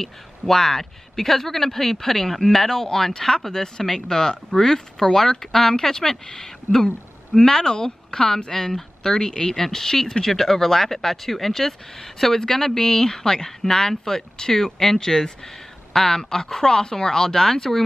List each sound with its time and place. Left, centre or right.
0.0 s speech: centre